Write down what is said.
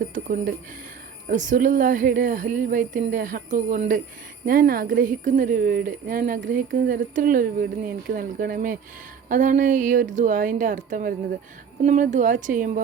കൊണ്ട്, റസൂലുള്ളാഹിയുടെ അഹ്ലുൽ ബൈത്തിന്റെ ഹക്ക് കൊണ്ട് ഞാൻ ആഗ്രഹിക്കുന്നൊരു വീട്, ഞാൻ ആഗ്രഹിക്കുന്ന തരത്തിലുള്ളൊരു വീട് നീ എനിക്ക് നൽകണമേ. അതാണ് ഈ ഒരു ദുആഇന്റെ അർത്ഥം വരുന്നത്. അപ്പം നമ്മൾ ദുആ ചെയ്യുമ്പോൾ.